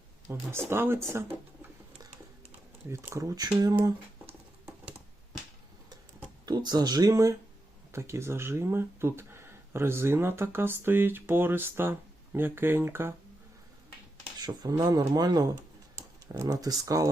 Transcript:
Вона ставиться. Відкручуємо. Тут зажими, такі зажими. Тут резина така стоїть пориста, м'якенька, щоб вона нормально натискала.